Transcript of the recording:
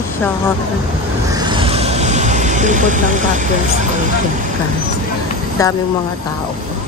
Siya. Likod ng Garden Station, guys. Daming mga tao.